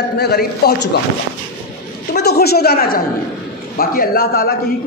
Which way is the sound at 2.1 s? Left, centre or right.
Left.